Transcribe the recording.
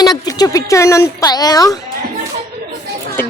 Nagpicture-picture nun pa eh, oh.